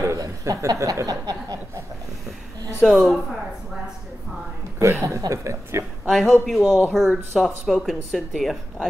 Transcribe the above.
Then. So far, it's lasted fine. Good. Thank you. I hope you all heard soft-spoken Cynthia. I